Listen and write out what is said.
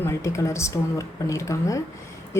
Multi colour stone work பண்ணியிருக்காங்க.